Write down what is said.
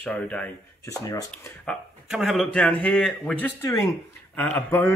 Show day just near us. Come and have a look down here. We're just doing a bone.